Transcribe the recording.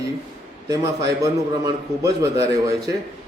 તેમાં ફાઇબરનું પ્રમાણ ખૂબ જ વધારે હોય છે.